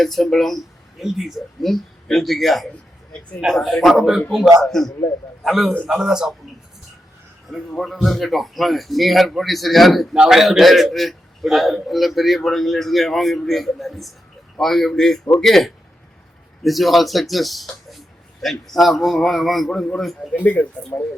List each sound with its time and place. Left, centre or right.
0.0 s a man's voice: centre
7.8 s a man's voice: centre
20.3 s speech: left